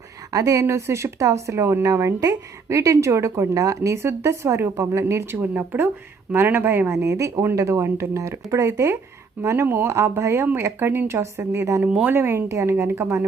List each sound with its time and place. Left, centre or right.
0.3 s speech: right
11.8 s speech: centre
12.1 s speech: right